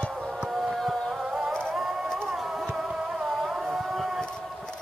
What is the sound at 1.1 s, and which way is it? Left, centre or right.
Music, centre.